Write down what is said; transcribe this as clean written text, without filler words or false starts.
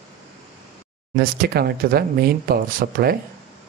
Next, connect the main power supply.